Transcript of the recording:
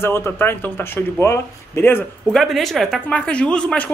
A outra tá, então tá show de bola, beleza? O gabinete, galera, tá com marcas de uso, mas como